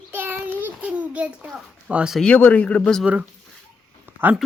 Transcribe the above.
असं ये बरं इकडे बस बरं. आणि तू.